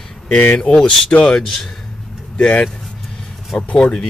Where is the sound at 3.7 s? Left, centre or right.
Centre.